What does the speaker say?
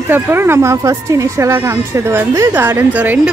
அதுக்கப்புறம் நம்ம ஃபஸ்ட் இனிஷியலாக காமிச்சது வந்து கார்டன்ஸ். ரெண்டு.